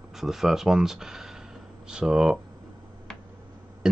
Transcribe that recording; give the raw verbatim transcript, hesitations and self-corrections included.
for the first ones. So.